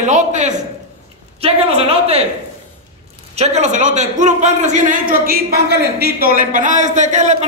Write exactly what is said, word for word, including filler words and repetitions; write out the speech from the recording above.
Elotes. Chequen los elotes. Chequen los elotes. Puro pan recién hecho aquí, pan calientito. La empanada esta, ¿qué es la empanada?